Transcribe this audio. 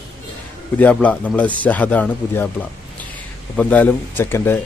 പുതിയാപ്പിള നമ്മളെ ഷഹദാണ് പുതിയാപ്പിള. അപ്പോൾ എന്തായാലും ചെക്കന്റെ